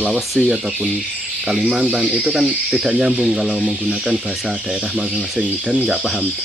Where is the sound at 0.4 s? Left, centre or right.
Right.